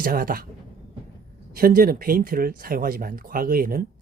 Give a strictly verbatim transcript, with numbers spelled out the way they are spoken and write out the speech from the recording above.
치장하다. 현재는 페인트를 사용하지만 과거에는.